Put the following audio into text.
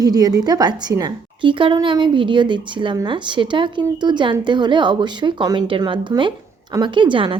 Video দিতে পারছি না। কী কারণে আমি ভিডিও দিচ্ছিলাম না সেটা কিন্তু জানতে হলে অবশ্যই কমেন্টের মাধ্যমে আমাকে জানাতে।